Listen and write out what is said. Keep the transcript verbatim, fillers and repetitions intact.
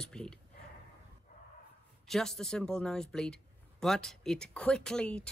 Nosebleed. Just a simple nosebleed, but it quickly